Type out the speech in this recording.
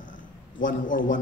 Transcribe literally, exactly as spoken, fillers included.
one or one.